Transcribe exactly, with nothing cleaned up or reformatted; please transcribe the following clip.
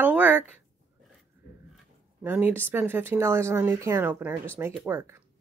That'll work. No need to spend fifteen dollars on a new can opener. Just make it work.